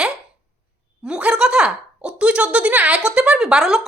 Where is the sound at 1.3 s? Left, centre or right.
Centre.